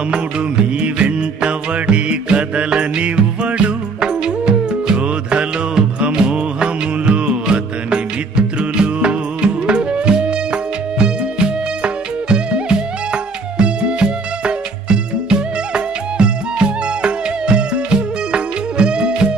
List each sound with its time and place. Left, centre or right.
0.1 s music: right